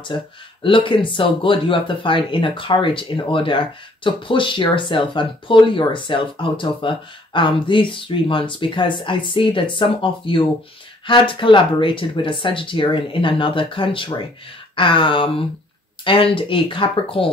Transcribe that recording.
Looking so good. You have to find inner courage in order to push yourself and pull yourself out of these 3 months, because I see that some of you had collaborated with a Sagittarian in another country, and a Capricorn.